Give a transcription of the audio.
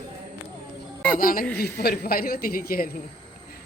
അതാണെങ്കിൽ ഇപ്പോൾ ഒരു പരുവത്തിരിക്കുകയായിരുന്നു.